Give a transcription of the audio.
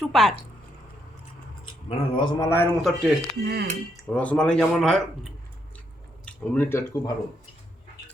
Super. মানে রসমালাইয়ের মতো test. Rasmalai যেমন হয় অমনি টেস্ট খুব ভালো।